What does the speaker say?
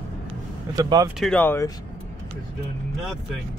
It's above $2. It's done nothing.